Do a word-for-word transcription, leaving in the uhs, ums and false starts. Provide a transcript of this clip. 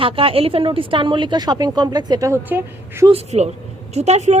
Dhaka elephant road eastern Mallika shopping complex. এটা হচ্ছে shoes floor, জুতার ফ্লোর।